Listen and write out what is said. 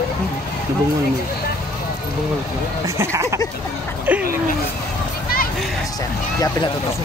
Nabungol mo. Bungol ko. Sir, yapil na to.